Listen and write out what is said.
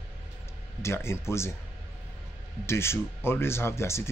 they are imposing. They should always have their citizens.